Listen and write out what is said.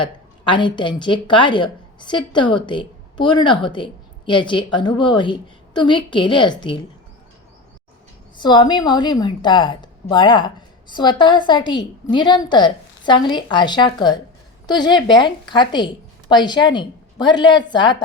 आणि त्यांचे कार्य सिद्ध होते, पूर्ण होते. याचे अनुभवही तुम्ही केले असतील. स्वामी माऊली म्हणतात, बाळा, स्वतःसाठी निरंतर चांगली आशा कर. तुझे बँक खाते पैशाने भरल्या जात.